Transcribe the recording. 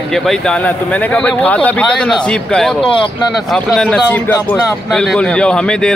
कि भाई दाना, तो मैंने कहा भाई खाता पीता तो नसीब का है, वो तो अपना नसीब का, बिल्कुल जो हमें दे।